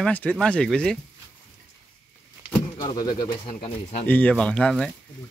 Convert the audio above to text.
Mas, duit Mas ya gue sih. Kalau bebek besan kan bisa. Iya bangsa nih.